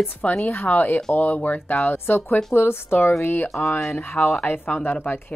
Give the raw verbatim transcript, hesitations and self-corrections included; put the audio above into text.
It's funny how it all worked out. So quick little story on how I found out about